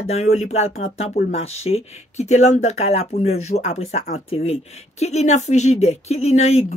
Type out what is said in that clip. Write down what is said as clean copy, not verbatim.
Ladan yo, li pral pran tan pou l mache, kite l anndan kay la pou 9 jou, apre sa antere l. Kit li nan frijidè, kit li nan iglou.